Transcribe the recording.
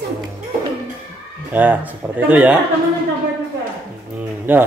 Ya, seperti itu ya. Temennya coba juga. Ya.